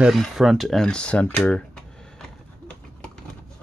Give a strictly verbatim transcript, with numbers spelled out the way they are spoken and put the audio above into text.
Head in front and center.